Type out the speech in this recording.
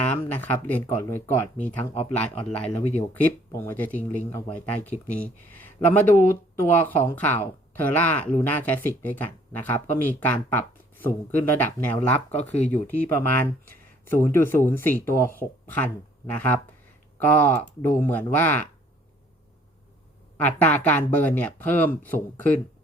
ำนะครับ เรียนก่อนรวยก่อนมีทั้งออฟไลน์ออนไลน์และวิดีโอคลิป ผมก็จะทิ้งลิงก์เอาไว้ใต้คลิปนี้ เรามาดูตัวของข่าว Terra Luna Classic ด้วยกันนะครับ ก็มีการปรับสูงขึ้นระดับแนวรับก็คืออยู่ที่ประมาณ 0.04 ตัว 6,000 นะครับ ก็ดูเหมือนว่า อัตราการ burn เนี่ยเพิ่มสูงขึ้น